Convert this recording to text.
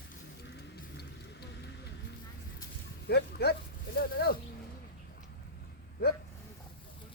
ขึ้นขึ้นเร็วเร็วเร็ว ขึ้น